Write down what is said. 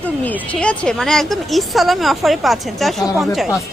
Miss, ঠিক আছে? মানে একদম ইস সালামি অফারে পাচ্ছেন 450।